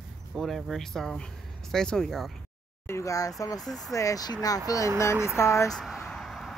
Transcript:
or whatever. So stay tuned, y'all. You guys, so my sister said she's not feeling none of these cars.